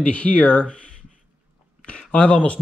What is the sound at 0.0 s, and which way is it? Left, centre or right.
Speech, left.